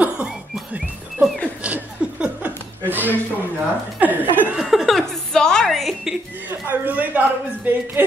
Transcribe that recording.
Oh my god. It's so nasty. I'm sorry. I really thought it was bacon.